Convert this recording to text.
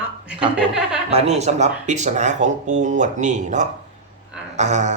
ครับผม บาดนี้สำหรับปริศนาของปู่งวดนี้เนาะ